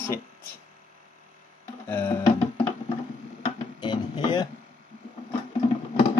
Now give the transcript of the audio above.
Sit in here.